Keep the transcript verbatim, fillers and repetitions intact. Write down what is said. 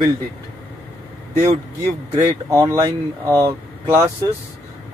Build it. They would give great online uh, classes.